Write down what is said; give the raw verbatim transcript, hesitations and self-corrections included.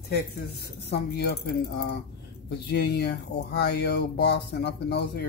Texas, some of you up in uh, Virginia, Ohio, Boston, up in those areas.